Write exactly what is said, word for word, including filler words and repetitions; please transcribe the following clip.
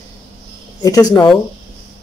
It is now.